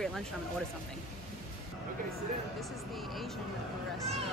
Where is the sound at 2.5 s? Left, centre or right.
Centre.